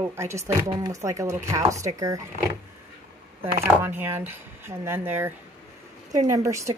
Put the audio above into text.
I just label them with like a little cow sticker that I have on hand, and then their number sticker.